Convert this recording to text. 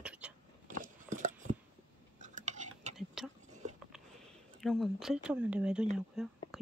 두자. 됐죠? 이런 건 쓸데없는데 왜 두냐고요?